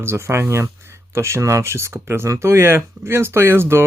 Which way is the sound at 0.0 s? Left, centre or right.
Right.